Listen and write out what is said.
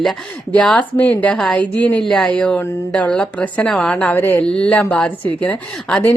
ജാസ്മിന്റെ ഹൈജീൻ ഇല്ലായോണ്ടുള്ള പ്രശ്നമാണ് അവരെ എല്ലാം ബാധിച്ചിരിക്കുന്നത്. അതിന്.